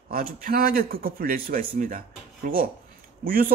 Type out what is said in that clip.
아주 편안하게 그 거품을 낼 수가 있습니다. 그리고 우유.